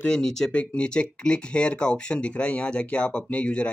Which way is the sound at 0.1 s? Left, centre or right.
Centre.